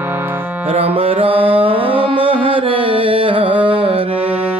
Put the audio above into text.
Rama Rama Hare Hare.